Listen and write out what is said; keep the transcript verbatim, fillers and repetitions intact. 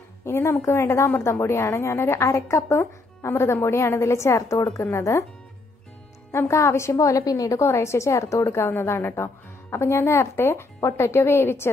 ഇനി നമുക്ക് വേണ്ടത് അമൃതം പൊടിയാണ്. ഞാനൊരു അരക്കപ്പ് അമൃതം പൊടിയാണ് ഇതിൽ ചേർത്ത് കൊടുക്കുന്നത്. നമുക്ക് ആവശ്യം പോലെ പിന്നീട് കുറേശ്ശെ ചേർത്ത് കൊടുക്കാവുന്നതാണ് കേട്ടോ. അപ്പം ഞാൻ നേരത്തെ പൊട്ടറ്റോ വേവിച്ചത്.